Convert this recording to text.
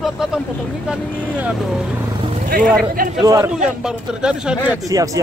Datang potong ikan ini, aduh. Keluar, keluar. Sesuatu yang baru terjadi saya lihat ini. Siap, siap.